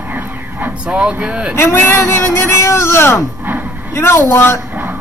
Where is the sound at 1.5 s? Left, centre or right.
Left.